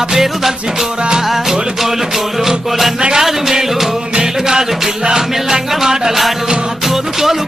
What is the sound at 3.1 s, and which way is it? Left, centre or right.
Music, centre.